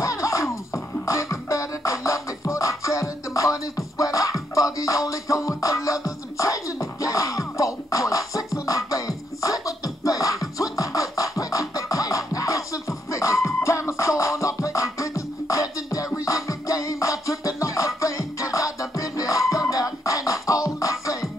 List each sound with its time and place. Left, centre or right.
0.0 s music: left